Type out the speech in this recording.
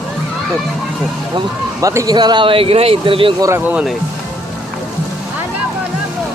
Batik iraramay gina-interview ko ra ko man eh. Labo, labo.